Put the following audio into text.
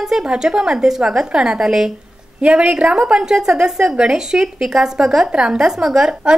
भाजपमध्ये स्वागत करण्यात आले. यावेळी ग्रामपंचायत सदस्य गणेश शीत, विकास भगत, रामदास मगर,